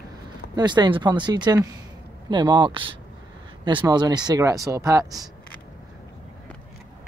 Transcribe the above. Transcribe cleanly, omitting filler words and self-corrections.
No stains upon the seating, no marks, no smells of any cigarettes or pets.